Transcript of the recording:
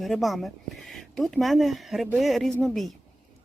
Грибами. Тут в мене гриби різнобій.